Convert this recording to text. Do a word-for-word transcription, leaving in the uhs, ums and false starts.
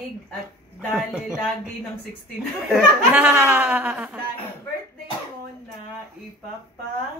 At dali lagi ng sixty-nine. Dahil birthday mo na ipapa...